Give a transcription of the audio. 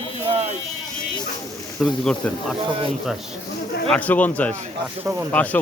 বিক্রি করছেন? 850। 850। 850। 500।